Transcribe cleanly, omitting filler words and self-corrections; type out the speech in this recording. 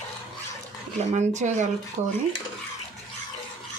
ఇట్లా మంచిగా కలుపుకొని.